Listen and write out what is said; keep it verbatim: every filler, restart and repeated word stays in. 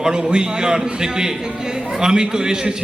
বারোভূইয়ার থেকে আমি তো এসেছি।